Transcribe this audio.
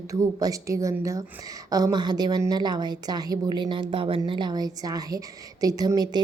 धूप, अष्टीगंध महादेवांना लावायचा आहे, भोलेनाथ बाबांना लावायचा आहे. तिथं मी ते.